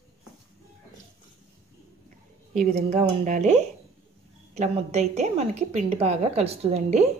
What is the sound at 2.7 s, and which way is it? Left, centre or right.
A woman's voice, right.